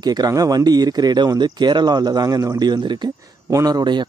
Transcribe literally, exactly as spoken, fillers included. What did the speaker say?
கேட்குறாங்க. வண்டி இருக்கிற இடம் வந்து கேரளாவில் தாங்க இந்த வண்டி வந்துருக்கு. ஓனருடைய